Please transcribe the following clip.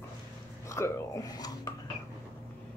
Girl.